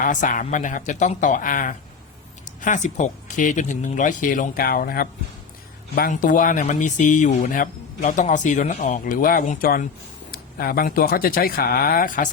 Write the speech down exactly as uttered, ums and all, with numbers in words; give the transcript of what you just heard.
สามมันนะครับ จะต้องต่อ R ห้าสิบหก เค จนถึง หนึ่งร้อย เค ลงกาวนะครับ บางตัวเนี่ยมันมี C อยู่นะครับ เราต้องเอา C ตัวนั้นออก หรือว่าวงจร บางตัวเขาจะใช้ขาขา